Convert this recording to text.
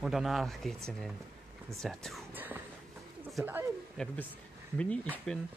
Und danach geht's in den Saturn. So klein. Ja, du bist mini, ich bin